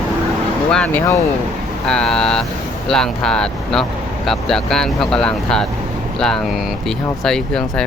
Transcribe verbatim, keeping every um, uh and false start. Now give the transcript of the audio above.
เมื่อวานนี้เฮาอ่าล้างถาดเนาะกลับจากการเฮาก็ล้างถาดล้างที่เฮาใส่เครื่องใส่